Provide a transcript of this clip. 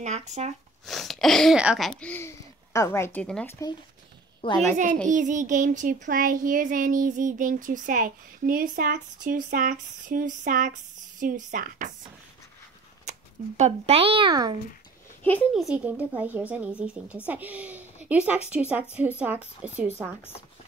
Noxer. Okay. Oh, right. Do the next page. Ooh, I like this Here's an page. Easy game to play. Here's an easy thing to say. New socks, two socks, two socks, two socks. Ba-bam! Here's an easy game to play. Here's an easy thing to say. New socks, two socks, two socks, two socks.